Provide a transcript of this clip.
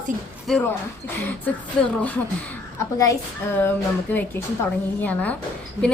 60 60. അപ്പോൾ ഗൈസ്, നമുക്ക് വെക്കേഷൻ തുടങ്ങിയിരിക്കുകയാണ്. പിന്നെ.